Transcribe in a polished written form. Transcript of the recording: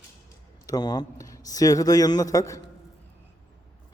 Tamam. Siyahı da yanına tak.